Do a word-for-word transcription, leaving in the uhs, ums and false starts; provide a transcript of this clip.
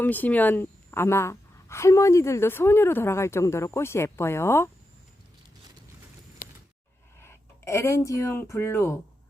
쉬면 아마 할머니들도 소녀로 돌아갈 정도로 꽃이 예뻐요. 에렌지움 블루.